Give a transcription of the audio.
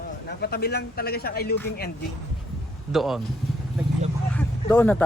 Napatabi lang talaga siya kay Luping ending. Doon. Doon na.